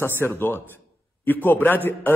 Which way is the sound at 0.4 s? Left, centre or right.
Left.